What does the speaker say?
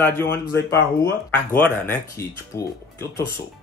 De ônibus aí pra rua. Agora, né, que tipo, que eu tô solteiro.